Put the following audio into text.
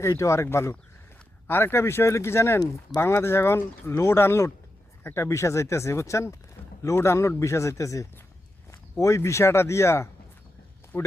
এইটাও আরেক ভালো। আরেকটা বিষয় হলো কি জানেন, বাংলাদেশ এখন লোড আনলোড একটা বিষয় যাইতেছে, বুঝছেন? লোড আনলোড বিষয় যাইতেছে। ওই বিষয়টা দিয়া।